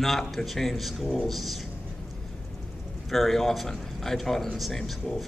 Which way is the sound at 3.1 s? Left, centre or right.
Centre.